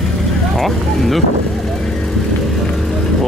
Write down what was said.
Ó, nu.